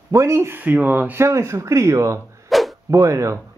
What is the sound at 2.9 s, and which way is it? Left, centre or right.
Speech, right.